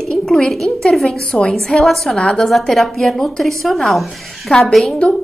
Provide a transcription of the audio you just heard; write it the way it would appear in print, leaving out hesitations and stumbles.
Incluir intervenções relacionadas à terapia nutricional, cabendo